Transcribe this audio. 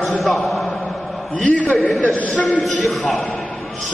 知道，一个人的身体好。